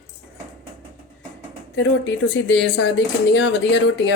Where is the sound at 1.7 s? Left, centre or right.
Left.